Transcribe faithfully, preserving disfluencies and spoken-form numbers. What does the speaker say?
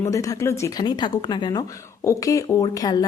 মধ্যে থাকলেও যেখানেই থাকুক না কেন, ওকে ওর খেলনা।